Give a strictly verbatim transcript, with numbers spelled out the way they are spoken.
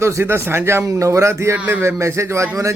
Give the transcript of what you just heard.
તો સીધા સાંજે આમ નવરાથી એટલે મેસેજ વાંચવાના.